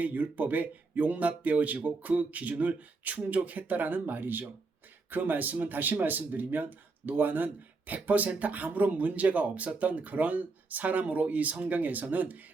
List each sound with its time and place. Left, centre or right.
0.0 s speech: right